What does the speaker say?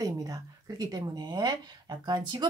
입니다. 그렇기 때문에 약간 직업